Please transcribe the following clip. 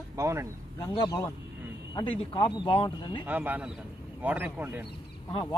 భవన్ అండి. గంగా భవన్. అంటే ఇది కాపు బాగుంటుందండి. బాగానే ఉంటుందండి, వాటర్ ఎక్కువ ఉంటాయండి.